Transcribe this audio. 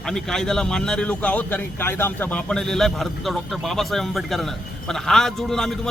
आम्ही कायद्याला मानणारे लोक आहोत, कारण की कायदा आमच्या बापाने लिहिला आहे, भारताचा डॉक्टर बाबासाहेब आंबेडकरांना. पण हात जोडून आम्ही तुम्हाला.